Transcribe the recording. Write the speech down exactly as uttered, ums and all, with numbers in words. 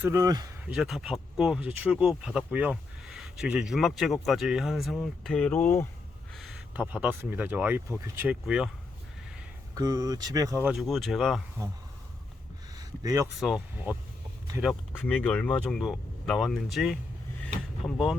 를 이제 다 받고 이제 출고 받았고요. 지금 이제 유막 제거까지 한 상태로 다 받았습니다. 이제 와이퍼 교체했고요. 그 집에 가가지고 제가 어, 내역서 어, 대략 금액이 얼마 정도 나왔는지 한번.